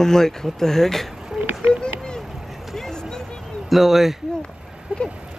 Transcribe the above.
I'm like, what the heck? He's sniffing me. He's sniffing me. No way. Yeah. Okay.